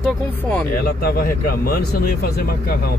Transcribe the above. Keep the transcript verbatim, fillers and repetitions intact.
Tô com fome. Ela tava reclamando se eu não ia fazer macarrão.